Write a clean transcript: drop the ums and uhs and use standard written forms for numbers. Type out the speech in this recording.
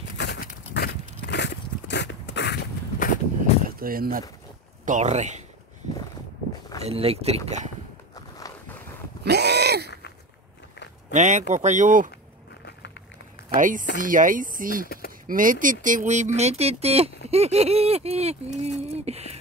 Estoy en una torre eléctrica. ¡Ven! ¡Ven, cuacuayú! Ay, sí, ay, sí. Métete, güey, métete.